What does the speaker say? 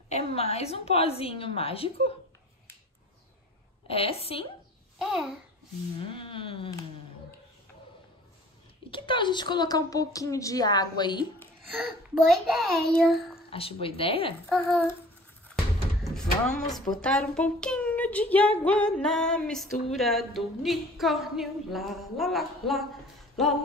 É mais um pozinho mágico? É sim? É. E que tal a gente colocar um pouquinho de água aí? Boa ideia. Acho boa ideia? Aham. Vamos botar um pouquinho de água na mistura do unicórnio. Lá, lá, lá, lá, lá.